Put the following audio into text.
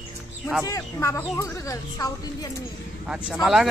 मोनसे माबाखौ होग्रोगोन साउथ इण्डियाननि। आदसा, माला?